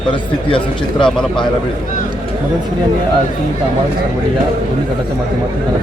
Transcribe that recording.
परिस्थिती, असं चित्र आम्हाला पाहायला मिळतं. मदन सुरे यांनी आणखी कामाला सरवडे या दोन्ही गटाच्या माध्यमातून.